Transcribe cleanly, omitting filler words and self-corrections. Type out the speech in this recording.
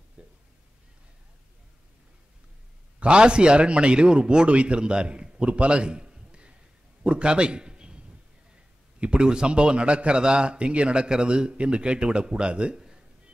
காசி அரண்மனையிலே ஒரு போர்டு வைத்திருந்தார்கள், ஒரு பலகை, ஒரு கதை. இப்படி ஒரு சம்பவம் நடக்கிறதா, எங்கே நடக்கிறது என்று கேட்டுவிடக்கூடாது.